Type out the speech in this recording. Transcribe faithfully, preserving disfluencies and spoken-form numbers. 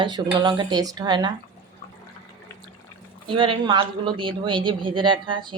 শুকনো লঙ্কা টেস্ট হয় না। এবার আমি মাছগুলো দিয়ে দেবো, এই যে ভেজে রাখা।